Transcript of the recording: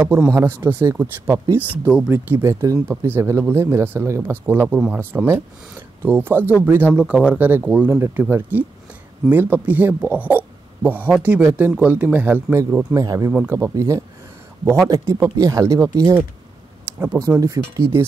कोल्हापुर महाराष्ट्र से कुछ पपीज़, दो ब्रीड की बेहतरीन पपीज़ अवेलेबल है मेरा सेलर के पास कोल्हापुर महाराष्ट्र में। तो फर्स्ट जो ब्रीड हम लोग कवर करें गोल्डन रिट्रीवर की, मेल पपी है, बहुत बहुत ही बेहतरीन क्वालिटी में, हेल्थ में, ग्रोथ में, हैवी बोन का पपी है, बहुत एक्टिव पपी है, हेल्दी पपी है। Approximately 50 days.